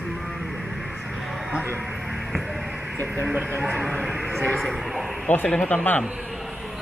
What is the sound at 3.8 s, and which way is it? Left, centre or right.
Speech, centre.